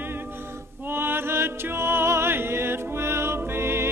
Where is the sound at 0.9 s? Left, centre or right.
Right.